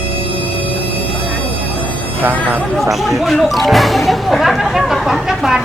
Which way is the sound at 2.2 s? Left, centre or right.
Right.